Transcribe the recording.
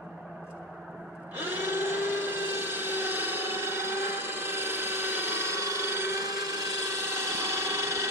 (no speech)